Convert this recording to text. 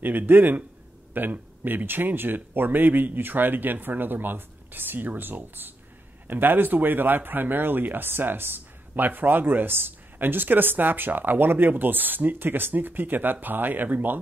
If it didn't, then maybe change it, or maybe you try it again for another month to see your results. And that is the way that I primarily assess my progress and just get a snapshot. I want to be able to take a sneak peek at that pie every month.